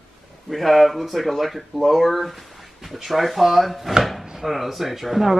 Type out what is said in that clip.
We have, looks like electric blower, a tripod. I don't know, this ain't a tripod. No,